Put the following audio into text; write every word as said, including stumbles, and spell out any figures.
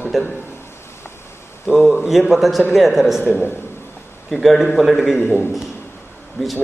Hospital. तो ये पता चल गया था रास्ते में कि गाड़ी पलट गई है इनकी, बीच में।